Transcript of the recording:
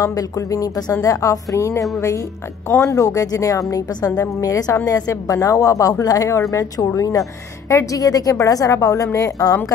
आम बिल्कुल भी नहीं पसंद है। आफरीन है भाई, कौन लोग हैं जिन्हें आम नहीं पसंद है। मेरे सामने ऐसे बना हुआ बाउल आए और मैं छोड़ू ही ना। खैर जी, ये देखें बड़ा सारा बाउल हमने आम का।